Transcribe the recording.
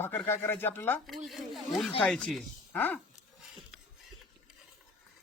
भाकर काय करायची आपल्याला? उलथायची. हा.